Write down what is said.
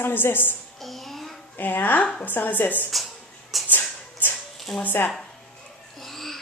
Sound is this? Yeah. Yeah? What sound is this? T, T, T. And what's that? Yeah.